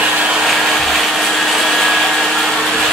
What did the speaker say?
(no speech)